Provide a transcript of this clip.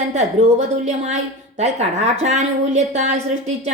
തദ്രൂപതുല്യമായി തൽ കടാക്ഷാനുകൂല്യത്താൽ സൃഷ്ടിച്ച.